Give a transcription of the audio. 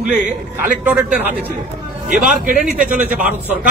তুলে কালেক্টরেটদের হাতে ছিল, এবার কেড়ে নিতে চলেছে ভারত সরকার।